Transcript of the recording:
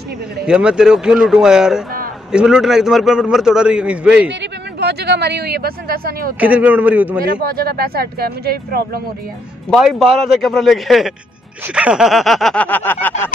यार मैं तेरे को क्यों लूटूंगा यार, इसमें लूटना है तुम्हारी पेमेंट मर थोड़ा रही है भाई। मेरी पेमेंट बहुत जगह मरी हुई है बसंत, ऐसा नहीं होता। कितनी पेमेंट मरी हुई तुम्हारी? मेरा बहुत जगह पैसा अटका है, मुझे प्रॉब्लम हो रही है भाई। 12 से कैमरा लेके।